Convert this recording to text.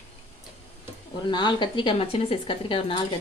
ஒரு 4 கத்திரிக்காய், சின்ன சைஸ் கத்திரிக்காய் ஒரு 4.